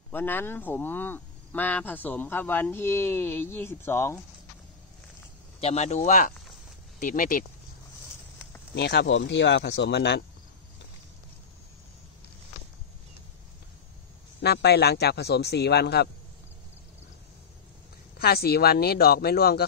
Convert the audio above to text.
วันนั้นผมมาผสมครับวันที่ 22 จะมาดูว่าติดไม่ติด นี่ครับผมที่ว่าผสมวันนั้น นับไปหลังจากผสม 4 วันครับ ถ้า 4 วันนี้ดอกไม่ร่วงก็